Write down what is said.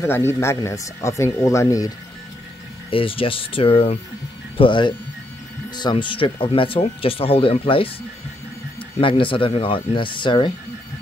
I think I need magnets. I think all I need is just to put some strip of metal just to hold it in place. Magnets I don't think are necessary.